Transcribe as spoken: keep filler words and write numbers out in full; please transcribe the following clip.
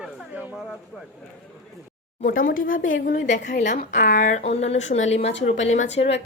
মোটামুটিভাবে এগুলোই দেখাইলাম। আর অন্যান্য সোনালি মাছ, রূপালী মাছেরও।